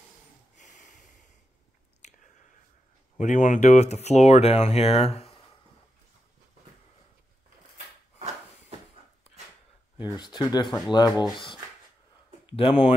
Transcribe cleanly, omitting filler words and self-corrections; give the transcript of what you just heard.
What do you want to do with the floor down here? There's two different levels. Demo.